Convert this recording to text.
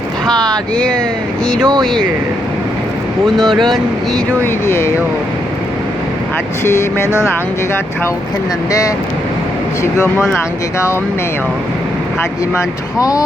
8일 일요일. 오늘은 일요일이에요. 아침에는 안개가 자욱했는데 지금은 안개가 없네요. 하지만 저